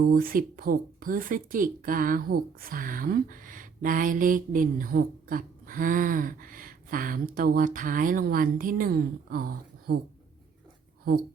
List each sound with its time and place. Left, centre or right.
0.0 s a woman's voice: right